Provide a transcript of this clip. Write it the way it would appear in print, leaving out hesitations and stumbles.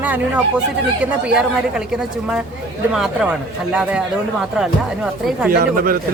അനുവിന് ഓപ്പോസിറ്റ് നിൽക്കുന്ന PR-മാർ കളിക്കുന്ന ചുമ്മാ ഇത് മാത്രമാണ്, അല്ലാതെ അതുകൊണ്ട് മാത്രമല്ല. അനു അത്രയും കണ്ടന്റ്.